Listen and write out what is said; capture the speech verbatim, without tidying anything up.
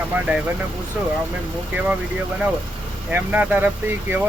અમારા ડ્રાઈવરને પૂછશું, અમે હું કેવા વિડીયો બનાવો, એમના તરફથી કેવો.